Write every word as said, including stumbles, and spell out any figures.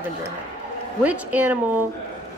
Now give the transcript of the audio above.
Scavenger hunt. Which animal